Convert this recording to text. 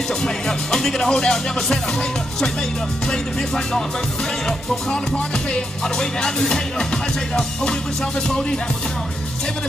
Your plate up. I'm digging the whole down, never said I paid up. Straight later, played the bitch like Darth Vader. From Carter Park to Fair, all the way down to Decatur. I Jada, I went with Thomas 40, that was saving the.